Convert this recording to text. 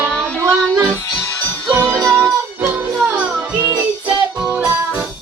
Jadła nas gówno, gówno i cebula.